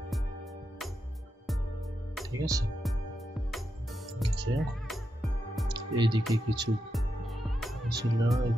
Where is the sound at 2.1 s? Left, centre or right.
Centre.